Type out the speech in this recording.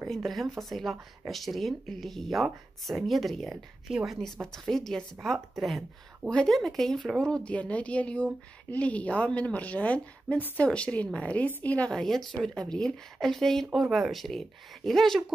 40 درهم فاصلة 20 اللي هي 900 ريال، فيه واحد نسبه تخفيض ديال 7 دراهم. وهذا ما كاين في العروض ديالنا ديال اليوم اللي هي من مرجان من 26 مارس إلى غاية 9 ابريل 2024. إلى عجبكم.